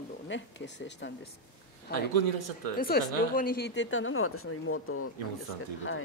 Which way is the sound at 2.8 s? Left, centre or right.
Left.